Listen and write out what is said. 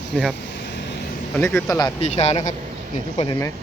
นี่ครับ อันนี้คือตลาดปรีชานะครับ นี่ทุกคนเห็นไหม